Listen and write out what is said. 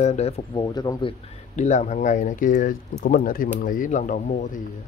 để phục vụ cho công việc đi làm hàng ngày này kia của mình thì mình nghĩ lần đầu mua thì.